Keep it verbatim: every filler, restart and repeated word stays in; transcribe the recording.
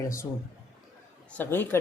असून सगळीकडे.